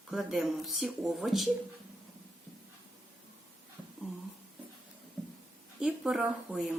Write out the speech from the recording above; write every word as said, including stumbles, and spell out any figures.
Кладемо всі овочі і порахуємо.